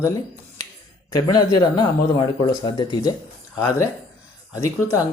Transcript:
ಕಬ್ಬಿಣ ಅದಿರನ್ನು ಆಮದು ಮಾಡಿಕೊಳ್ಳೋ ಸಾಧ್ಯತೆ ಇದೆ. ಆದರೆ ಅಧಿಕೃತ.